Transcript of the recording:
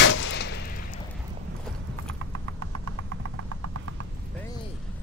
Hey.